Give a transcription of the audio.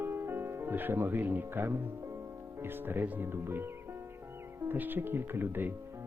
Лише могильні камені і старезні дуби. Та ще кілька людей.